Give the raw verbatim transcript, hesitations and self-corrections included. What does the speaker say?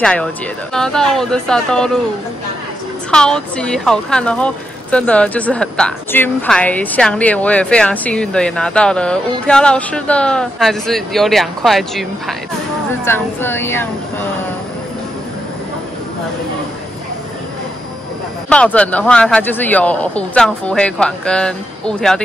夏油杰的，拿到我的萨多鲁，超级好看，然后真的就是很大。军牌项链我也非常幸运的也拿到了五条老师的，它就是有两块军牌，是长这样的。抱枕的话，它就是有虎杖伏黑款跟五条。